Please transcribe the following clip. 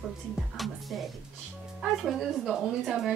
Protina, I'm a savage. I swear this is the only time I